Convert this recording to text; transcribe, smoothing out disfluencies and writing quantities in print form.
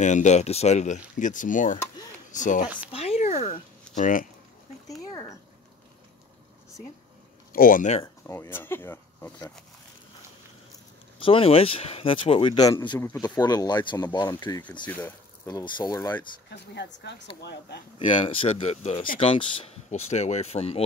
And decided to get some more. So that spider. Where at? Right there. See it? Oh, on there. Oh, yeah, yeah. Okay. So anyways, that's what we've done. So we put the four little lights on the bottom too. You can see the little solar lights. Because we had skunks a while back. Yeah, and it said that the skunks will stay away from, well,